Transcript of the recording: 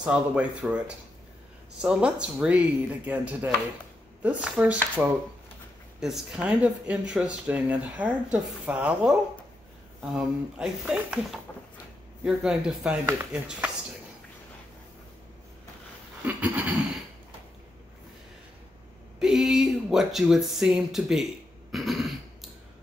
All the way through it. So let's read again today. This first quote is kind of interesting and hard to follow. I think you're going to find it interesting. Be what you would seem to be.